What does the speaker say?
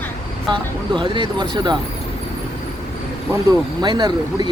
ಒಂದು 15 ವರ್ಷದ ಒಂದು ಮೈನರ್ ಹುಡುಗಿ.